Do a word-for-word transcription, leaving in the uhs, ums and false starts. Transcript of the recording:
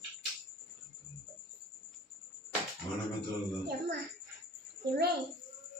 ಮಾನ.